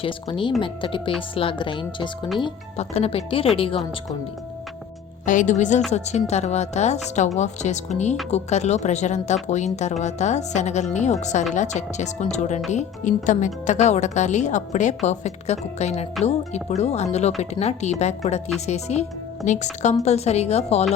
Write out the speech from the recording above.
చేసుకుని మెత్తటి పేస్ట్లా గ్రైండ్ చేసుకుని పక్కన పెట్టి రెడీగా ఉంచుకోండి. 5 విజిల్స్ వచ్చిన తర్వాత స్టవ్ ఆఫ్ చేసుకుని కుక్కర్లో ప్రెషర్ అంతా పోయిన తర్వాత శనగల్ని ఒకసారి ఇలా చెక్ చేసుకుని చూడండి. ఇంత మెత్తగా ఉడకాలి, అప్పుడే పర్ఫెక్ట్గా కుక్ అయినట్లు. ఇప్పుడు అందులో పెట్టిన టీ బ్యాగ్ కూడా తీసేసి నెక్స్ట్ కంపల్సరీగా ఫాలో.